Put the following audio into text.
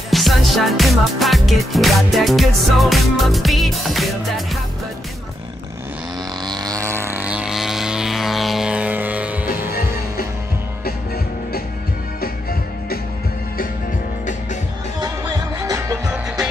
Sunshine in my pocket, got that good soul in my feet. I feel that hot blood in my.